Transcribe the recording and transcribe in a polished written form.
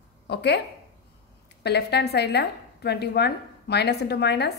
Okay, இப்போ left hand சைடில் 21 minus into minus.